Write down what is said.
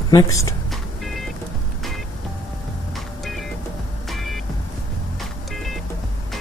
Next.